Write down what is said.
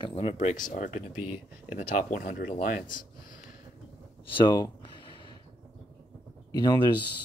Limit breaks are going to be in the top 100 alliance. So, you know, there's